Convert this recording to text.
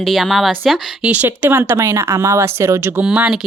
అమావాస్య. ఈ శక్తివంతమైన అమావాస్య రోజు గుమ్మానికి